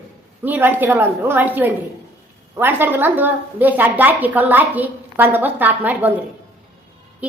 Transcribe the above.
ನೀರು ಒಣಸಿರಲ್ಲ ಅಂದರು. ಒಣಸಿವಂದ್ರಿ. ಒಣಸಂಗಿಲ್ಲ ಅಂದು ಬೇಸಿ ಅಡ್ಡ ಹಾಕಿ ಕಲ್ಲು ಹಾಕಿ ಬಂದೋಬಸ್ತ್ ಸ್ಟಾರ್ಟ್ ಮಾಡಿ ಬಂದ್ರಿ.